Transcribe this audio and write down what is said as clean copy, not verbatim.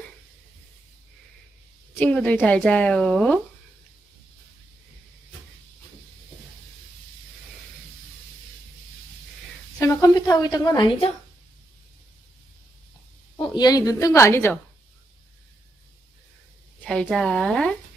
친구들 잘 자요. 설마 컴퓨터 하고 있던 건 아니죠? 이한이 눈 뜬 거 아니죠? 잘 자.